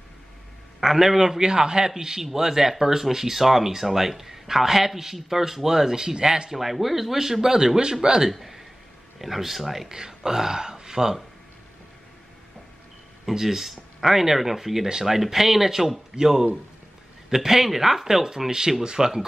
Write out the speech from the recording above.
I'm never gonna forget how happy she was at first when she saw me. So like, how happy she first was, and she's asking like, where's your brother? Where's your brother? And I'm just like, ugh, fuck. And just, I ain't never gonna forget that shit. Like, the pain that the pain that I felt from this shit was fucking